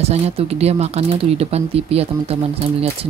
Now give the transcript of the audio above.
Biasanya tuh dia makannya tuh di depan TV ya teman-teman, sambil lihat.